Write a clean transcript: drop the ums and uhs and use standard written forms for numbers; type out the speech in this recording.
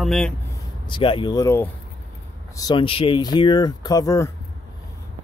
It's got your little sunshade here, cover.